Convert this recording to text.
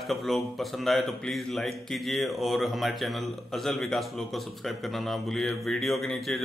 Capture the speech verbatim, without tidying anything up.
का व्लॉग पसंद आए तो प्लीज़ लाइक कीजिए और हमारे चैनल अज़ल विकास व्लॉग को सब्सक्राइब करना ना भूलिए। वीडियो के नीचे।